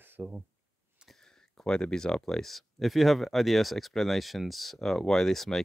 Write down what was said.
So quite a bizarre place. If you have ideas, explanations why this may